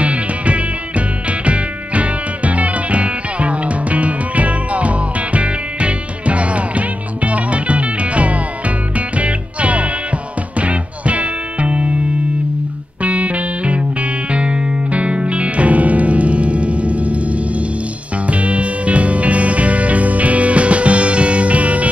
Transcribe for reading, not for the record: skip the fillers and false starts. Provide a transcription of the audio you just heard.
(no speech)